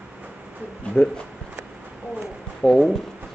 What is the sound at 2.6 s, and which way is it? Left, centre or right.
Speech, centre.